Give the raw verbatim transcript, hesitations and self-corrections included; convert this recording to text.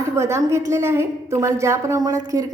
आठ बदाम घेतलेले आहेत. तुम्हाला ज्या प्रमाणात खीर.